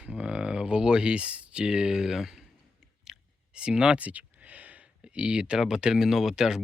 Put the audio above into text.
Вологість 17. І треба терміново теж.